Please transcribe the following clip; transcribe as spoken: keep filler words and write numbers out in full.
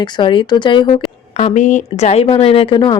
Sorry. তো যাই হোক, আমি যাই বানাই না কেন।